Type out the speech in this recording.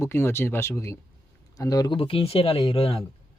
Booking వచ్చింది, first booking. అంతవరకు బుకింగ్సే రాలేదు ఈరోజు నాకు.